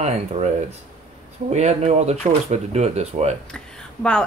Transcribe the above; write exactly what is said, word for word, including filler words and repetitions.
Threads. So we had no other choice but to do it this way. Well,